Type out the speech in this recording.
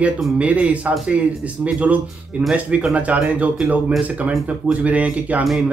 है। तो मेरे हिसाब से इसमें जो लोग इन्वेस्ट भी करना चाह रहे हैं, जो कि लोग मेरे से कमेंट में पूछ भी रहे हैं कि क्या हमें